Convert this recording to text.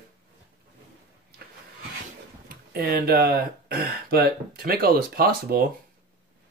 And but to make all this possible,